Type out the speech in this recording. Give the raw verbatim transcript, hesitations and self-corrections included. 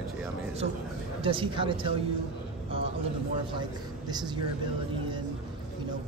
I mean, So does he kind of tell you uh, a little bit more of like, this is your ability and, you know,